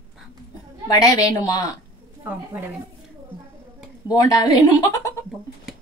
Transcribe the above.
வடை வேணுமா? ஆ, வடை வேணும். போண்டா வேணுமா?